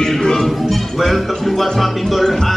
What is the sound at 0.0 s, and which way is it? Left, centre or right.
Music, centre.